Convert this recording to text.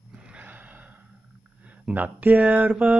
На первом.